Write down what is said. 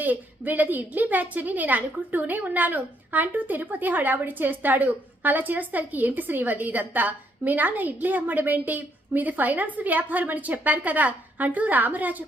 వీళ్ళది ఇడ్లీ బ్యాచ్ అని నేను అనుకుంటూనే ఉన్నాను అంటూ తిరుపతి హడావుడి చేస్తాడు. అలా చేస్తానికి ఏంటి శ్రీవల్లి ఇదంతా? మీ నాన్న ఇడ్లీ అమ్మడం ఏంటి? మీది ఫైనాన్స్ వ్యాపారం అని చెప్పారు కదా అంటూ రామరాజు.